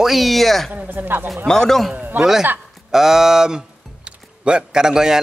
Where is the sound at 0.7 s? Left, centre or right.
Right.